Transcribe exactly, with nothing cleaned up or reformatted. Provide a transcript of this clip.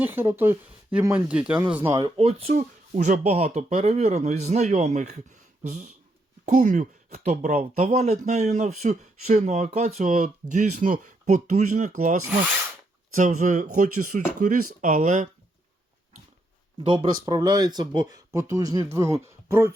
Ніхера той і мандіть, я не знаю. Оцю вже багато перевірено, і знайомих, з- кумів, хто брав, та валять нею на всю шину акацію, от дійсно потужна, класна. Це вже хоч і сучкоріз, але добре справляється, бо потужний двигун. Про